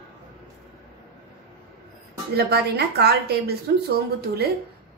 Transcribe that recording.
இதில் பார்த்தீங்கன்னா 1/4 table spoon சோம்புத்தூள்.